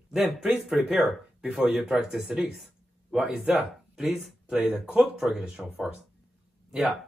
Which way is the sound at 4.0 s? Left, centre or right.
Centre.